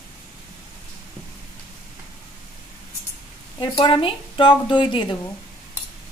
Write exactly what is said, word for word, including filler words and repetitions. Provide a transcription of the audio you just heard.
এরপর আমি টক দই দিয়ে দেবো।